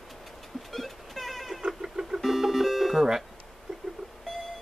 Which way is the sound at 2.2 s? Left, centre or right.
Centre.